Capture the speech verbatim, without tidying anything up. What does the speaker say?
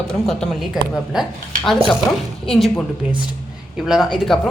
அப்புறம் கொத்தமல்லி, கருவேப்பிலை, அதுக்கப்புறம் இஞ்சி பூண்டு பேஸ்ட், இவ்வளோ தான். இதுக்கப்புறம்.